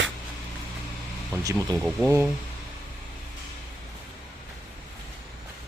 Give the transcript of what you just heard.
먼지 묻은 거고.